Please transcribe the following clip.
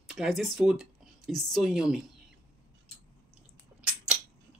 Guys, this food is so yummy.